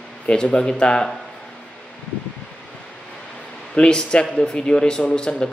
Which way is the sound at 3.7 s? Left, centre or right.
Centre.